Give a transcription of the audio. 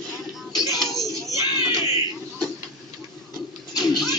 No way!